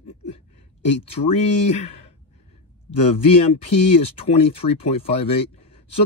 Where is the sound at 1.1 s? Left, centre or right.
Centre.